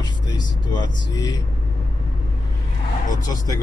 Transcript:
W tej sytuacji, bo co z tego,